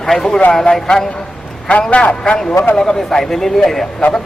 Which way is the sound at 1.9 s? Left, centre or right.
Left.